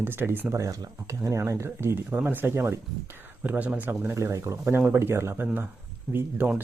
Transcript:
Studies എന്ന് പറയാറില്ല. Okay, അങ്ങനെയാണ് അതിന്റെ രീതി. അപ്പോൾ അത് മനസ്സിലാക്കിയാൽ മതി. ഒരു പ്രാവശ്യം മനസ്സിലാക്കുമ്പോൾ തന്നെ ക്ലിയർ ആയിക്കോളും. അപ്പോൾ ഞങ്ങൾ പഠിക്കാറില്ല. അപ്പോൾ എന്നാ? We don't.